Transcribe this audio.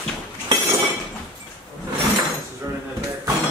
This is running that back.